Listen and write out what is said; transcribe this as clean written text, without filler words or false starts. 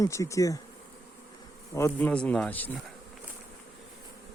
Однозначно.